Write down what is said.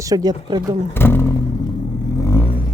Що дід придумав?